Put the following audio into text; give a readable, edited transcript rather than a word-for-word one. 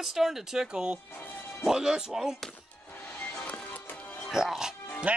It's starting to tickle. Well, this won't.